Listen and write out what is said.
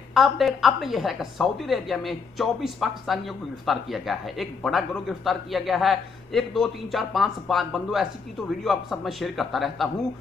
Update अब यह है कि सऊदी अरेबिया में 24 पाकिस्तानियों को गिरफ्तार किया गया है। एक बड़ा गिरोह गिरफ्तार किया गया है। 1 2 3 4 5 बंदों ऐसी की तो वीडियो आपके साथ मैं शेयर करता रहता हूं।